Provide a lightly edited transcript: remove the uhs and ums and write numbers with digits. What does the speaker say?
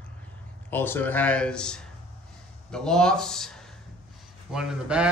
Also has the lofts, one in the back.